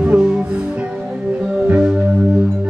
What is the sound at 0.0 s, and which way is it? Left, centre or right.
Music, centre.